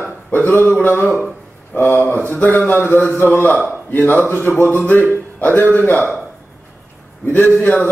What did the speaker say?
ప్రతిరోజు కూడాను సిద్ధగంధాన్ని ధరించడం వల్ల ఈ నరదృష్టి పోతుంది. అదేవిధంగా విదేశీ.